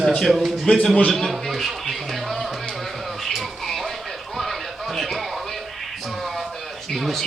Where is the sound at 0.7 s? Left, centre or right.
Left.